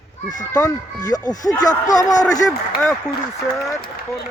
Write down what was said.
Ufuk'tan Ufuk yaptı ama Recep ayak koydu bu sefer. Korner.